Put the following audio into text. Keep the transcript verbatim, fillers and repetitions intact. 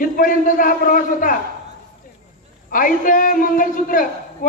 इथपर्यंतचा हा प्रवास होता. आईचं मंगलसूत्र.